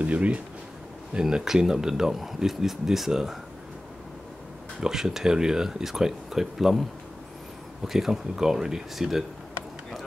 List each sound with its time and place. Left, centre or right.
0.0 s speech: right
1.2 s speech: centre
4.7 s speech: centre